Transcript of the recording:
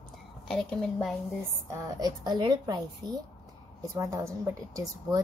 I recommend buying this. It's a little pricey. It's 1000, but it is worth.